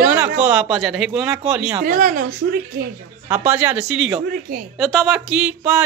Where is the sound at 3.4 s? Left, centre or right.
Centre.